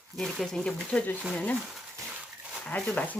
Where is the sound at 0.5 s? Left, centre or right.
Centre.